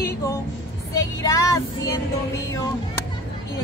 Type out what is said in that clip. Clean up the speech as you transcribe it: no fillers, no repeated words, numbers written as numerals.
Seguirá siendo mío.